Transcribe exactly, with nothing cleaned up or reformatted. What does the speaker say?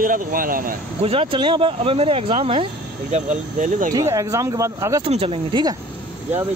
गुजरात घुमाना हमें। गुजरात चलें, अब अब मेरे एग्ज़ाम है। एग्जाम कल दे ली। ठीक है, एग्ज़ाम के बाद अगस्त में चलेंगे, ठीक है।